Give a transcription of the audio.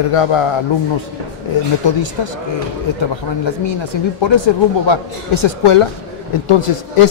Albergaba alumnos metodistas que trabajaban en las minas, en fin, por ese rumbo va esa escuela. Entonces,